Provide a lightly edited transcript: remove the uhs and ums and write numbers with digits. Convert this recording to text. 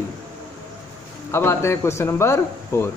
अब आते हैं क्वेश्चन नंबर 4।